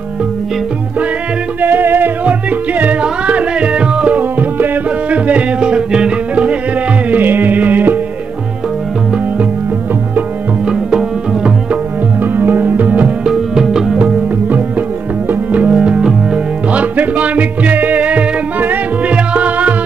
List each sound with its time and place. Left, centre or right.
1.6 s music: right
2.8 s music: right
4.2 s music: right
7.1 s music: right
10.7 s tabla: centre
12.2 s music: right
13.2 s music: centre
15.5 s music: right
16.7 s music: right